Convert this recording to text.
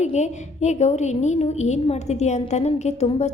ಏ ಗೌರಿ, ನೀನು ಏನು ಮಾಡ್ತಿದ್ದೀಯಾ ಅಂತ ನನಗೆ ತುಂಬ.